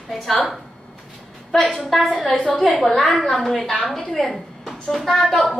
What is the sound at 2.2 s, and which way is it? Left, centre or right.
Speech, left.